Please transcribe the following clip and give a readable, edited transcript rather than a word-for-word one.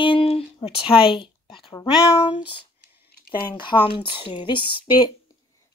In, rotate back around, then come to this bit,